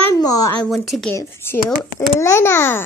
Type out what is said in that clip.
One more I want to give to Lena.